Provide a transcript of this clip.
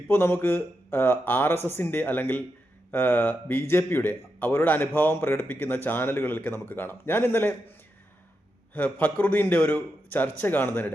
ഇപ്പോൾ നമുക്ക് RSSന്റെ അല്ലെങ്കിൽ BJPയുടെ അവരുടെ അനുഭവം പ്രകടിപ്പിക്കുന്ന ചാനലുകളിലൊക്കെ നമുക്ക് കാണാം. ഞാൻ ഇന്നലെ ഫക്രുദ്ദീന്റെ ഒരു ചർച്ച കാണുന്നതിനിടെ